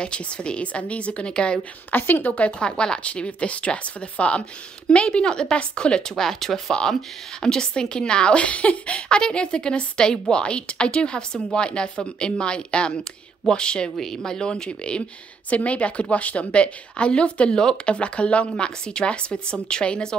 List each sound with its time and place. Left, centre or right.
0.0 s a woman's voice: left
1.9 s a woman's voice: left
2.4 s a woman's voice: left